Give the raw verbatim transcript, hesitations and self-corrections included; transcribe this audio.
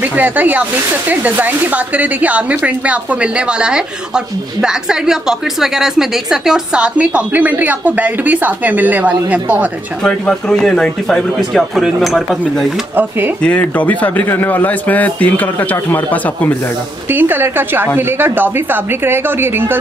रहता है। ये आप देख सकते हैं। डिजाइन की बात करें, देखिए आर्मी प्रिंट में आपको मिलने वाला है और बैक साइड भी आप पॉकेट्स वगैरह इसमें देख सकते हैं और साथ में कॉम्प्लीमेंट्री आपको बेल्ट भी साथ में मिलने वाली है। बहुत अच्छा। वैरायटी बात करूँ, ये ninety five rupees की आपको रेंज में हमारे पास मिल जाएगी। ओके। ये डॉबी फैब्रिक रहने वाला है, इसमें तीन कलर का चार्ट हमारे पास आपको मिल जाएगा। तीन कलर का चार्ट मिलेगा, डॉबी फैब्रिक रहेगा और ये रिंकल।